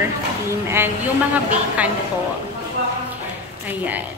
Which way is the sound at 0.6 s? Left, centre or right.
Centre.